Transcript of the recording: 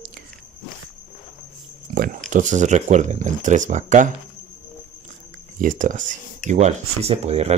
Bueno, entonces recuerden, el 3 va acá y este va así. Igual, sí se puede.